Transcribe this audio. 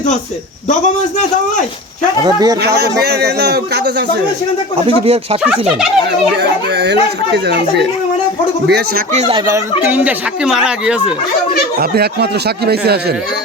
আছে ডকুমেন্টস নাই জানলাই। আপনার বিয়ের কাগজ আপনার কাছে নেই? কাগজ আছে। সেখান থেকে আপনি কি বিয়ের সাক্ষী ছিলেন? এলো সাক্ষী ছিলাম, বিয়ের সাক্ষী, তিনটে সাক্ষী মারা গিয়েছে। আপনি একমাত্র সাক্ষী পাইছে আসেন।